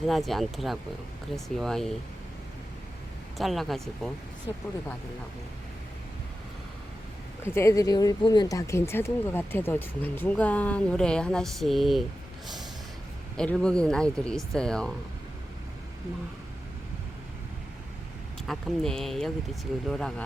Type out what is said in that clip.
변하지 않더라고요. 그래서 요 아이 잘라가지고 새 뿌리 받으려고. 그래서 애들이 우리 보면 다 괜찮은 것 같아도 중간중간 요래 하나씩 애를 먹이는 아이들이 있어요. 뭐, 아깝네. 여기도 지금 로라가.